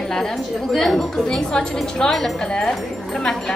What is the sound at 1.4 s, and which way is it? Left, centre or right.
A woman's voice, centre.